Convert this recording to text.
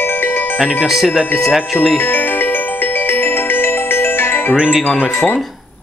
And you can see that it's actually ringing on my phone.